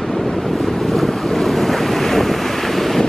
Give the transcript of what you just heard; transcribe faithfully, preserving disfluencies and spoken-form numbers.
(no speech)